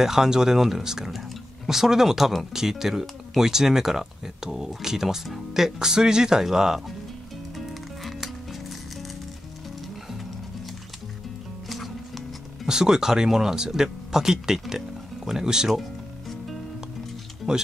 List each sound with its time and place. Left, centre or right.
0.0 s speech: centre
7.5 s music: centre
12.6 s speech: centre
15.8 s music: centre
17.5 s speech: right